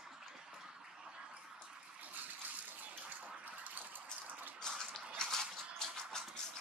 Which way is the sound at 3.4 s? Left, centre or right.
Right.